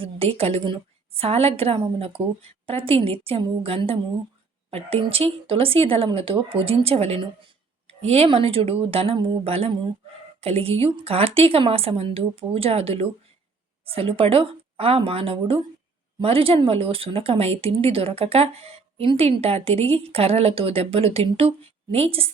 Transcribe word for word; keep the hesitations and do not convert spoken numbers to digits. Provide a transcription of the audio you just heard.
వృద్ధి కలుగును. సాలగ్రామమునకు ప్రతి నిత్యము గంధము పట్టించి తులసీదళములతో పూజించవలెను. ఏ మనుజుడు ధనము బలము కలిగియు కార్తీక మాసమందు పూజాదులు సలుపడో ఆ మానవుడు మరుజన్మలో శునకమై తిండి దొరకక ఇంటింటా తిరిగి కర్రలతో దెబ్బలు తింటూ నీచ.